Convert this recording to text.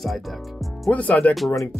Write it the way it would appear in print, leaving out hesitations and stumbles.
Side deck. For the side deck, we're running